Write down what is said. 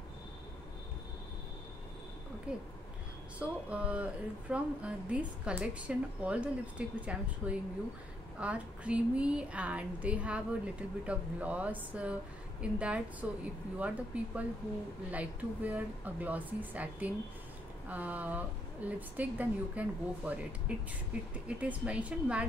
Okay, so from this collection, all the lipstick which I am showing you are creamy and they have a little bit of gloss in that. So if you are the people who like to wear a glossy satin lipstick, then you can go for it. It is mentioned matte.